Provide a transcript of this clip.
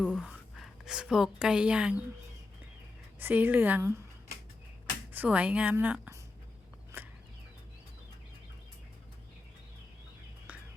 สะโพกไก่ย่าง สีเหลือง สวยงามเนาะ